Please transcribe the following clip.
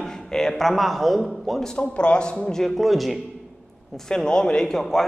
para marrom quando estão próximo de eclodir. Um fenômeno aí que ocorre